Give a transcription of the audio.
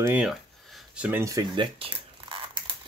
Ce magnifique deck.